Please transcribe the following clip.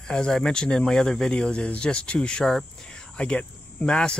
As I mentioned in my other videos, it is just too sharp. I get massive